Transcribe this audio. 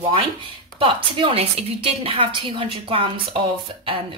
Wine. But to be honest, if you didn't have 200 grams of